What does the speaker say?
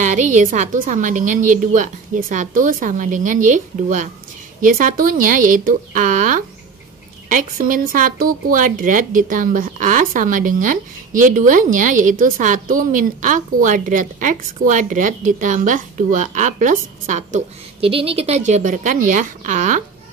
Y1 sama dengan Y2. Y1 sama dengan Y2. Y1-nya yaitu A X min 1 kuadrat ditambah A sama dengan Y2-nya yaitu 1 min A kuadrat X kuadrat ditambah 2A plus 1. Jadi ini kita jabarkan ya, A.